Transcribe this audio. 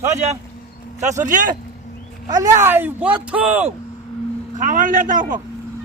છો જ્યાં સસુરજી? અલ્યા, ઊભો થો. ખાવાનું લેતા આવો.